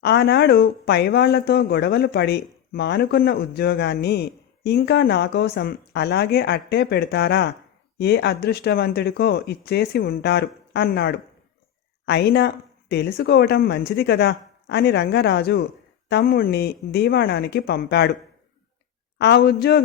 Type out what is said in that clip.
ఆనాడు పైవాళ్లతో గొడవలు పడి మానుకున్న ఉద్యోగాన్ని ఇంకా నాకోసం అలాగే అట్టే పెడతారా? ఏ అదృష్టవంతుడికో ఇచ్చేసి ఉంటారు అన్నాడు. అయినా తెలుసుకోవటం మంచిది కదా అని రంగరాజు తమ్ముణ్ణి దీవాణానికి పంపాడు. ఆ ఉద్యోగం.